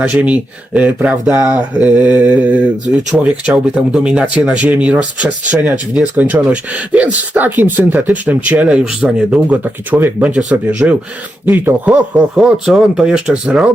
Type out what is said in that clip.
Na ziemi, prawda, człowiek chciałby tę dominację na ziemi rozprzestrzeniać w nieskończoność, więc w takim syntetycznym ciele już za niedługo taki człowiek będzie sobie żył i to ho, ho, ho, co on to jeszcze zrobi?